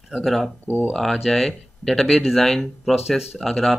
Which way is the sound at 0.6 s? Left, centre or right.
Left.